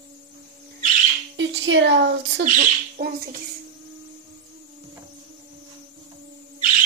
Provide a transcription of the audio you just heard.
3 kere 6 18.